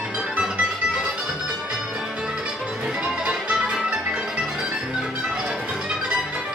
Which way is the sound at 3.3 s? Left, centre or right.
Centre.